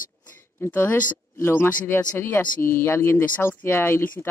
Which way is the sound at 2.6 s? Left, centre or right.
Left.